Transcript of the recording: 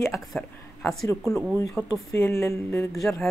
أكثر. حاصيلو كل ويحطوا في القجر.